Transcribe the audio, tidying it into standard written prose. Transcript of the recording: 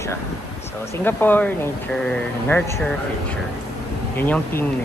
Siya. So, Singapore, Nature, Nurture, Future. Yun yung team.